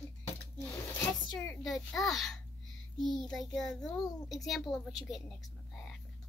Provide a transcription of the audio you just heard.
The tester, the like a little example of what you get next month. I forgot.